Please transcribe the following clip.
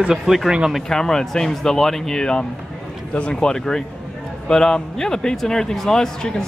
There's a flickering on the camera. It seems the lighting here doesn't quite agree. But yeah, the pizza and everything's nice. Chicken's